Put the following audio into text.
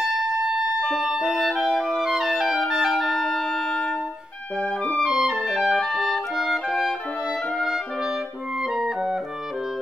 (no speech)